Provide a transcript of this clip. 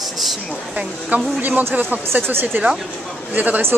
C'est 6 mois. Quand vous vouliez montrer cette société-là, vous êtes adressé